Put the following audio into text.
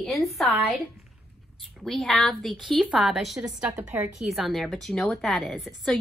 Inside, we have the key fob. I should have stuck a pair of keys on there, but you know what that is. So